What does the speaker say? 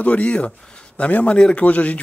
Sabedoria. Da mesma maneira que hoje a gente